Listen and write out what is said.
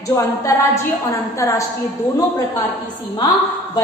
जो अंतर्राज्यीय और अंतर्राष्ट्रीय दोनों प्रकार की सीमा।